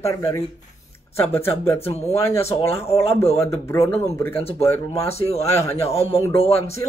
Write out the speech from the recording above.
Dari sahabat-sahabat semuanya seolah-olah bahwa The Brondong memberikan sebuah informasi, hanya omong doang.